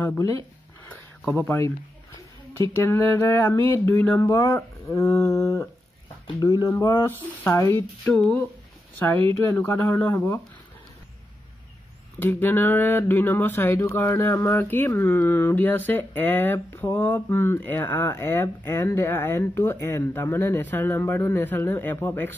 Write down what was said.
হয় বুলি ক'ব পাৰিম। ঠিক তেনেদৰে আমি 2 নম্বৰ চাৰিটো এনেকুৱা ধৰণৰ হ'ব। ঠিক তেনেদৰে 2 নম্বৰ চাৰিটোৰ কাৰণে আমাৰ কি দিয়া আছে? F of f n n to N, তাৰমানে নেচাৰেল নাম্বাৰটো natural number f of x.